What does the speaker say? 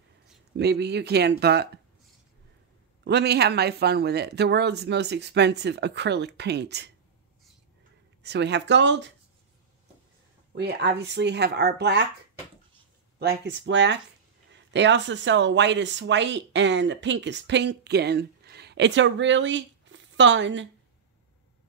Maybe you can, but let me have my fun with it. The world's most expensive acrylic paint. So we have gold. We obviously have our black. Black is black. They also sell a white is white and a pink is pink. And it's a really fun